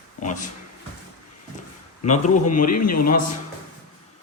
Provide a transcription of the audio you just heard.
Ось. На другому рівні у нас.